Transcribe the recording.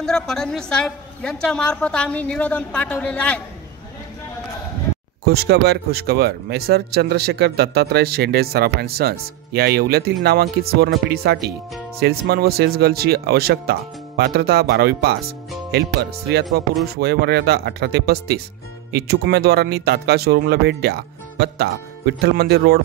देवेंद्र फडणवीस साहेब यांच्यामार्फत आम्ही निवेदन पाठवलेले आहे. खुशखबर, खुशखबर! Messrs Chandrashekhar Dattatray Shende Saraf and sons या येवल्यातील नामांकित सुवर्णपिढीसाठी सेल्समन व सेल्सगर्लची आवश्यकता. पात्रता 12वी पास. हेल्पर स्त्री अथवा पुरुष, वयोमर्यादा 18 ते 35. इच्छुक उमेदवारांनी तात्काळ शोरूमला भेट द्या. पत्ता: विठ्ठल मंदिर रोड.